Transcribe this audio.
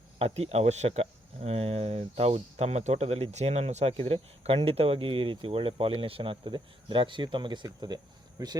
ಅತಿ ಅವಶ್ಯಕ. ತಾವು ತಮ್ಮ ತೋಟದಲ್ಲಿ ಜೇನನ್ನು ಸಾಕಿದರೆ ಖಂಡಿತವಾಗಿಯೂ ಈ ರೀತಿ ಒಳ್ಳೆ ಪಾಲಿನೇಷನ್ ಆಗ್ತದೆ, ದ್ರಾಕ್ಷಿಯು ತಮಗೆ ಸಿಗ್ತದೆ. ವಿಶೇಷ.